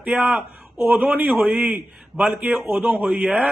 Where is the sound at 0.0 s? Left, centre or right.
Right.